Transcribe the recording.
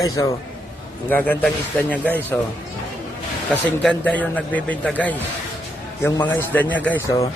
Guys, oh. Ang gagandang isda niya, guys, oh. Kasing ganda yung nagbebenta, guys. Yung mga isda niya, guys, oh.